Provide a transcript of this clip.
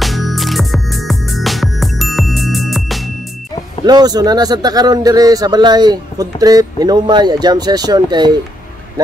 Hello, so nanasad ta karon dire sa balay, food trip, inuman, jam session kay.